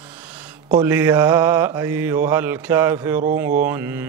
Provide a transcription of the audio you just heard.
قل يا أيها الكافرون.